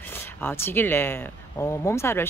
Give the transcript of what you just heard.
지길래 몸살을.